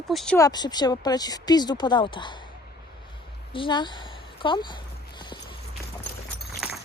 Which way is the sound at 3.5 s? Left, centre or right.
Centre.